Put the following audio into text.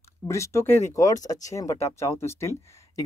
Bairstow के records अच्छे हैं, बट आप चाहो तो स्टिल।